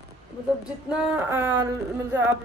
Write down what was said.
मतलब जितना मतलब आप।